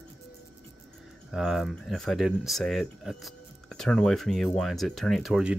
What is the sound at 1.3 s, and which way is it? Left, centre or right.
Speech, centre.